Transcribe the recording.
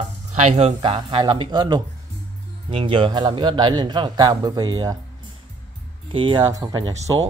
Hay hơn cả 25XS luôn. Nhưng giờ 25XS đẩy lên rất là cao bởi vì cái phong trào nhạc số.